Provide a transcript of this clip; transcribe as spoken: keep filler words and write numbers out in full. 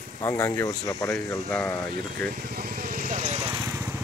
ஆங்காங்கே ஒரு சில படகுகள் தான் இருக்குது.